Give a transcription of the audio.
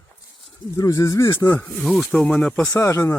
Друзі, звісно, густо в мене посаджено.